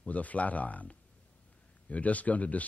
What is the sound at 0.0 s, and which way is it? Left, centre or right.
A man's voice, left.